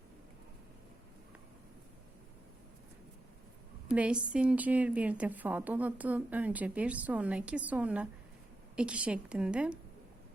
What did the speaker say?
5 zincir, bir defa doladım. Önce bir, sonra iki, sonra iki şeklinde.